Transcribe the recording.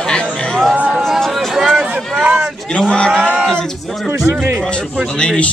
You know why I got it? Because it's waterproof and crushable. The lady.